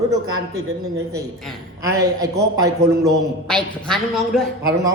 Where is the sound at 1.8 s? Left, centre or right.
Centre.